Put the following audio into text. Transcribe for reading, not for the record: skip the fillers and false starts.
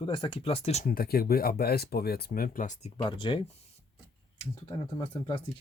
Tutaj jest taki plastyczny, taki jakby ABS powiedzmy, plastik bardziej. Tutaj natomiast ten plastik